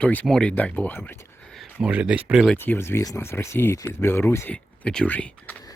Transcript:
Той сморід, дай Бог, говорить. Може, десь прилетів, звісно, з Росії чи з Білорусі, це чужий.